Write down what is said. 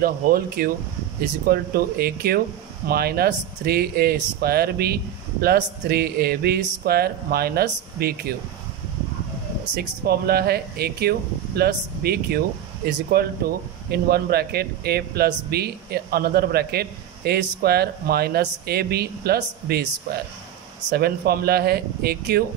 The whole cube is equal to a cube minus 3a square b plus 3ab square minus b cube. Sixth formula है a cube plus b cube is equal to in one bracket a plus b, another bracket a square minus ab plus b square. Seventh formula है a cube.